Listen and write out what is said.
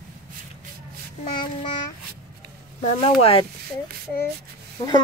Mama. Mama what?